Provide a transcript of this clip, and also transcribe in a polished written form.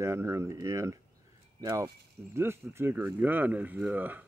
Down here in the end. Now, this particular gun is